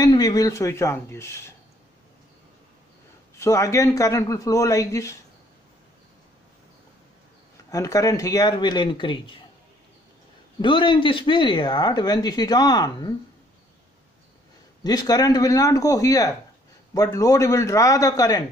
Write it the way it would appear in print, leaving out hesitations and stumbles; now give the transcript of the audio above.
We will switch on this. So again current will flow like this and current here will increase. During this period when this is on, this current will not go here, but load will draw the current.